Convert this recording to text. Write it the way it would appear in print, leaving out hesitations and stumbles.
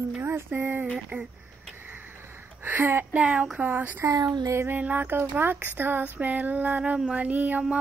Hat down, cross town, living like a rock star. Spend a lot of money on my.